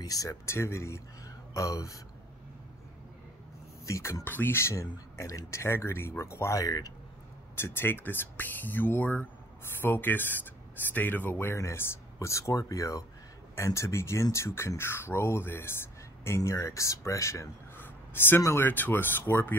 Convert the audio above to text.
Receptivity of the completion and integrity required to take this pure, focused state of awareness with Scorpio and to begin to control this in your expression. Similar to a Scorpio.